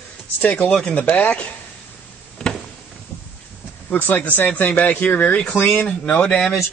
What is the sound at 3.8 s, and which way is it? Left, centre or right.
Speech, left.